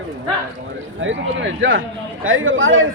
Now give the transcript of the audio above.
Ahí tú puedes ya. Kaiga para.